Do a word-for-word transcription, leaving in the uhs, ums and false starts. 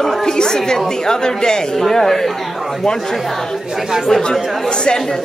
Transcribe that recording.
Piece of it the other day. Yeah, once you Would you send it?